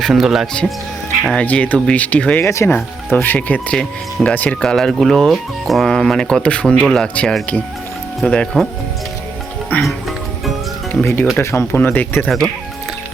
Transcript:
সুন্দর লাগছে। যেহেতু বৃষ্টি হয়ে গেছে না, তো সেক্ষেত্রে গাছের কালারগুলো মানে কত সুন্দর লাগছে আর কি। তো দেখো, ভিডিওটা সম্পূর্ণ দেখতে থাকো।